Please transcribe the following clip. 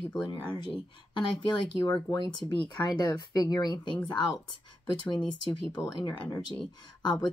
People in your energy. And I feel like you are going to be kind of figuring things out between these two people in your energy, with